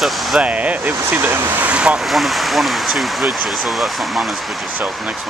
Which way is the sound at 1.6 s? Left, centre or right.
Centre.